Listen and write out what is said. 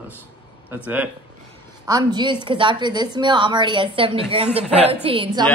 That's it. I'm juiced because after this meal, I'm already at 70 grams of protein. So I'm